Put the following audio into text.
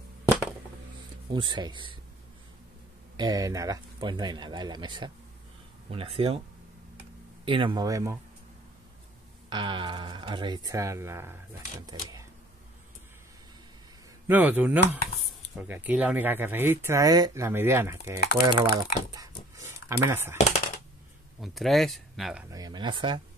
Un 6. Nada, pues no hay nada en la mesa. Una acción. Y nos movemos a registrar la estantería. Nuevo turno, porque aquí la única que registra es la mediana, que puede robar dos cartas. Amenaza. Un 3, nada, no hay amenaza.